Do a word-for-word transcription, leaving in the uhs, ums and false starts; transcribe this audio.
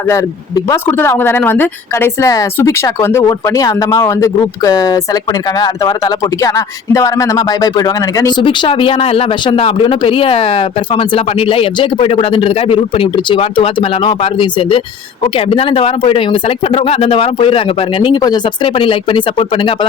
Big pass கொடுத்தது அவங்க தானே வந்து கடைசியில சுபிக்ஷாக்கு வந்து ஓட் பண்ணி அந்த அம்மாவை வந்து குரூப்க்கு செலக்ட் பண்ணிருக்காங்க அடுத்த வாரம் தலை போட்டிக்கு. ஆனா இந்த வாரமே அந்த அம்மா பை பை போயிடுவாங்கன்னு நினைக்கிறேன். சுபிக்ஷா, வியானா எல்லாம் விஷம் தான். அப்படி ஒன்றும் பெரிய பெர்ஃபார்மன்ஸ் எல்லாம் பண்ணிடல. எஃப்ஜேக்கு போயிடக்கூடாதுன்றதுக்காக இப்படி ரூட் பண்ணி விட்டுருச்சு. வாத்து வாத்து மேலானோ பார்வதியும் சேர்ந்து. ஓகே, அப்படின்னாலும் இந்த வாரம் போயிடும். இவங்க செலக்ட் பண்றவங்க அந்தந்த வாரம் போயிடுறாங்க பாருங்க. நீங்க கொஞ்சம் சப்ஸ்கிரைப் பண்ணி, லைக் பண்ணி, சப்போர்ட் பண்ணுங்க. அப்பதான்.